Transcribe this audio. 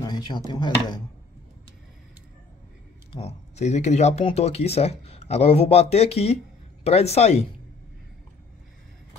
A gente já tem um reserva. Ó, vocês veem que ele já apontou aqui, certo? Agora eu vou bater aqui para ele sair.